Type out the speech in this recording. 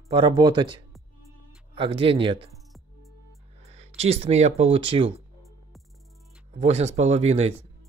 поработать, а где нет. Чистыми я получил 8,5.